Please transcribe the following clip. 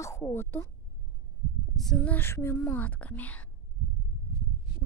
Охоту за нашими матками.